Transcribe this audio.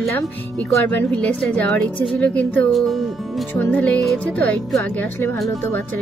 Eco urban ভিলেজটা যাওয়ার ইচ্ছে ছিল, কিন্তু সন্ধ্যা লেগে গেছে, তো একটু আগে আসলে ভালো হতো, বাচ্চারা।